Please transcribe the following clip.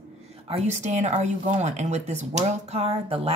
Are you staying or are you going? And with this World card, the